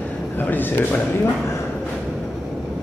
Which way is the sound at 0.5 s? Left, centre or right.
Left.